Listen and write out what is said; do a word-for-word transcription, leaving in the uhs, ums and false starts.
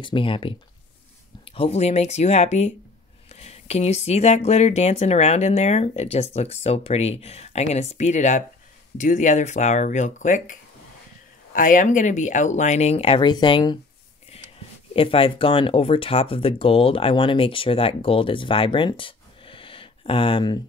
Me happy. Hopefully it makes you happy. Can you see that glitter dancing around in there? It just looks so pretty. I'm gonna speed it up, do the other flower real quick. I am gonna be outlining everything. If I've gone over top of the gold, I wanna make sure that gold is vibrant. Um,